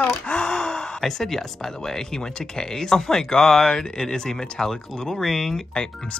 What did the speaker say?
I said yes, by the way. He went to Case. Oh my God, it is a metallic little ring. I'm